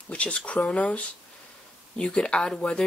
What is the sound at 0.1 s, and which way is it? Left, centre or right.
Speech, centre.